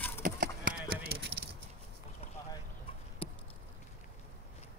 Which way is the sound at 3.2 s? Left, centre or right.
Left.